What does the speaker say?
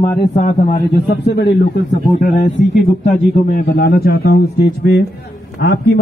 हमारे साथ हमारे जो सबसे बड़े लोकल सपोर्टर हैं सीके गुप्ता जी को मैं बुलाना चाहता हूं स्टेज पे। आपकी।